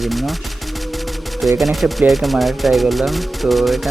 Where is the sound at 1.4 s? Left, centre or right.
Centre.